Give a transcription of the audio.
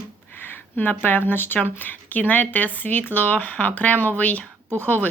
Напевно, що такий, знаєте, світло-кремовий пуховик.